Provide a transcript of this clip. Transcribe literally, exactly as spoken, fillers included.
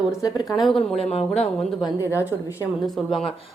ஒரு சில பேர் கனவுகள் மூலயமா கூட அவங்க வந்து வந்து ஏதாச்சும் ஒரு விஷயம் வந்து சொல்லுவாங்க.